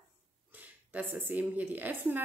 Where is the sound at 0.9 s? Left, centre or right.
Right.